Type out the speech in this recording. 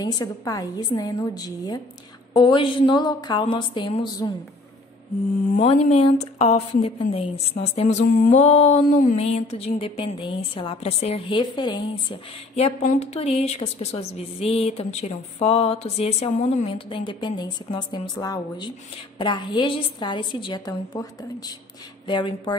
Do país, né, no dia. Hoje, no local, nós temos um Monument of Independence. Nós temos um monumento de independência lá para ser referência. E é ponto turístico, as pessoas visitam, tiram fotos, e esse é o monumento da independência que nós temos lá hoje para registrar esse dia tão importante. Very important.